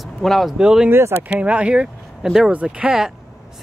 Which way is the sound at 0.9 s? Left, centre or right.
Right.